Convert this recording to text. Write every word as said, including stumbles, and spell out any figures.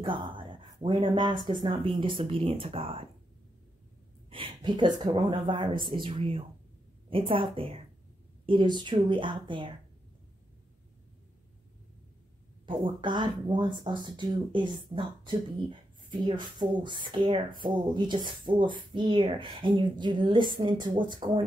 God. Wearing a mask is not being disobedient to God. Because coronavirus is real. It's out there. It is truly out there. But what God wants us to do is not to be fearful, scareful. You're just full of fear and you, you're listening to what's going